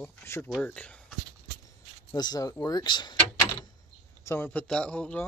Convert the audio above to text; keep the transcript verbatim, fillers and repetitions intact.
Should work. This is how it works. So I'm gonna put that hose on.